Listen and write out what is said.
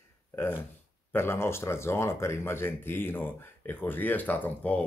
Per la nostra zona, per il Magentino e così è stata un po'